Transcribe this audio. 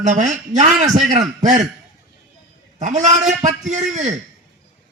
ஞானசேகரன் பேரு. தமிழ்நாடே பற்றி எரியுது.